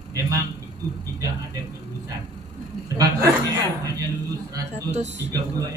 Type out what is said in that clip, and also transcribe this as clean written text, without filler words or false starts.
Memang itu tidak ada kelulusan. Sebab KKM hanya lulus 130.